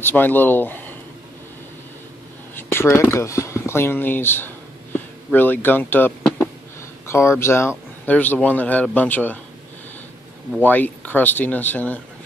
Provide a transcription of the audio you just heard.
It's my little trick of cleaning these really gunked up carbs out. There's the one that had a bunch of white crustiness in it.